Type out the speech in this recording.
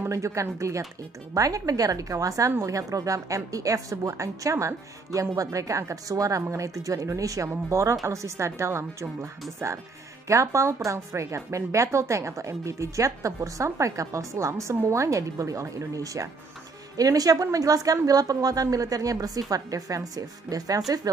Menunjukkan geliat itu. Banyak negara di kawasan melihat program MIF sebuah ancaman yang membuat mereka angkat suara mengenai tujuan Indonesia memborong alutsista dalam jumlah besar. Kapal perang fregat, main battle tank atau MBT, jet tempur sampai kapal selam semuanya dibeli oleh Indonesia. Indonesia pun menjelaskan bila penguatan militernya bersifat defensif. Defensif.